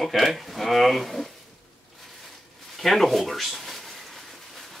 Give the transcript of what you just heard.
Okay. Candle holders.